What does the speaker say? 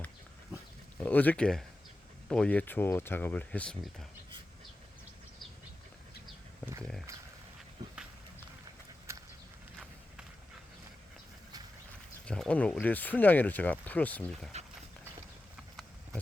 어저께 또 예초 작업을 했습니다. 근데 자, 오늘 우리 순양이를 제가 풀었습니다.